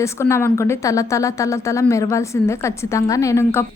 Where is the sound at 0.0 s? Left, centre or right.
Centre.